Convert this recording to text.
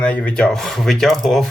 Неї витягував.